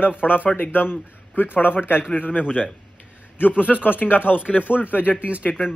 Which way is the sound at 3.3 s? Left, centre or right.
Left.